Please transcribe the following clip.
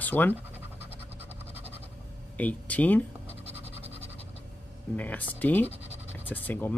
One. 18. Nasty. It's a single.